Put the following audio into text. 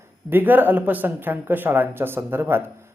बिगर अल्पसंख्याक शाळांच्या संदर्भात.